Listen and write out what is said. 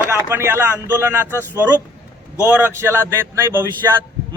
मग आपण याला आंदोलनाचं स्वरूप गोरक्षेला देत नाही भविष्यात.